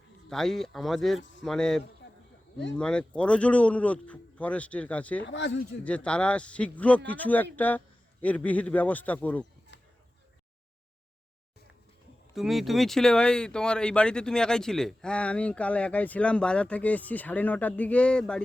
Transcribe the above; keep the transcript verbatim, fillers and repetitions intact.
তাই আমাদের মানে মানে করজোড়ে অনুরোধ ফরেস্টের কাছে যে তারা শীঘ্র কিছু একটা এর বিহিত ব্যবস্থা করুক। তুমি তুমি ছিলে ভাই, তোমার এই বাড়িতে তুমি একাই ছিলে? হ্যাঁ, আমি কাল একাই ছিলাম। বাজার থেকে এসেছি সাড়ে নটার দিকে বাড়ি।